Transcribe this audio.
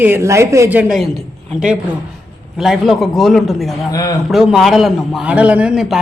Life agenda అయింది అంటే ఇప్పుడు లైఫ్లో ఒక గోల్ ఉంటుంది కదా. ఇప్పుడు మోడల్ అన్నాం, మోడల్ అనేది నీ.